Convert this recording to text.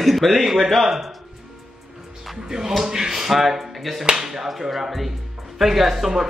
Malik, we're done. Alright, I guess I'm gonna do the outro without Malik. Thank you guys so much.